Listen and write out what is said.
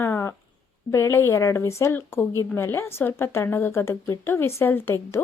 ಬೇಳೆ 2 ವಿಸಲ್ ಕೂಗಿದ ಮೇಲೆ ಸ್ವಲ್ಪ ತಣ್ಣಗಾಗೋದಕ್ಕೆ ಬಿಟ್ಟು ವಿಸಲ್ ತೆಗೆದು.